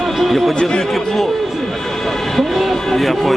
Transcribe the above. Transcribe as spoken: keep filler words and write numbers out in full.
Я поддерживаю тепло. Я понял.